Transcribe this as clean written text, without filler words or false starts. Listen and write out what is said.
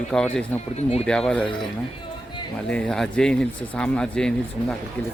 Cover చేసినప్పటికి 3 దేవాలయాలు ఉన్నాయి. మళ్ళీ ఆ జైన్ హిల్స్, సామ్నాథ్ జైన్ హిల్స్ ఉంది, అక్కడికి వెళ్ళి.